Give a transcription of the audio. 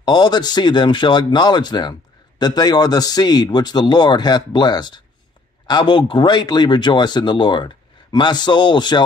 All that see them shall acknowledge them, that they are the seed which the Lord hath blessed. I will greatly rejoice in the Lord. My soul shall